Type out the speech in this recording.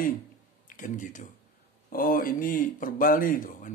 Kan gitu. Oh, ini verbal nih tuh kan.